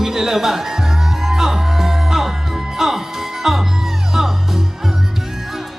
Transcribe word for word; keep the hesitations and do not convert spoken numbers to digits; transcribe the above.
หินได้เร็วมา อ้าวอ้าวอ้าวอ้าวอ้าว